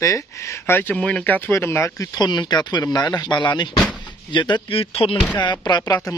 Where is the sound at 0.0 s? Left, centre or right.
Left.